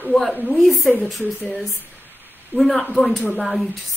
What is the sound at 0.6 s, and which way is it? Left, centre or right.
Speech, centre.